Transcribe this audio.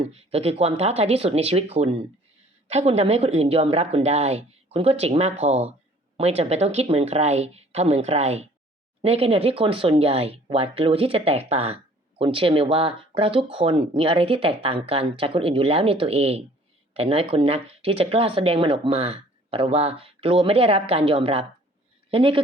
ก็คือความท้าทายที่สุดในชีวิตคุณ ถ้าคุณทำให้คนอื่นยอมรับคุณได้ คุณก็เจ๋งมากพอ ไม่จำเป็นต้องคิดเหมือนใครทำเหมือนใคร ในขณะที่คนส่วนใหญ่หวาดกลัวที่จะแตกต่าง คุณเชื่อไหมว่าเราทุกคนมีอะไรที่แตกต่างกันจากคนอื่นอยู่แล้วในตัวเอง แต่น้อยคนนักที่จะกล้าแสดงมันออกมา เพราะว่ากลัวไม่ได้รับการยอมรับ และนี่ก็